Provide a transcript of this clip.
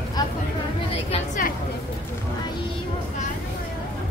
A comprarmi dei calzetti. Aí.